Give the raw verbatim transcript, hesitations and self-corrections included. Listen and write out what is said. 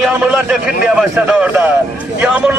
Yağmurlar dökülmeye başladı orada. Yağmurlar.